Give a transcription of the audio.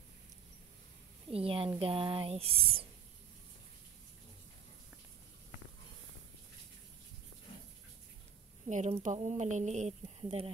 Ayan guys. Meron pa oh, maliliit. Dara.